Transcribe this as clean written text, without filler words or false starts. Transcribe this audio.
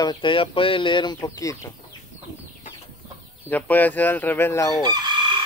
Usted ya puede leer un poquito. Ya puede hacer al revés la O.